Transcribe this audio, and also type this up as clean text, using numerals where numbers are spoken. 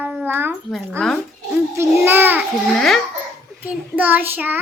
വെള്ളം, പിന്നെ പിന്നെ ദോശ.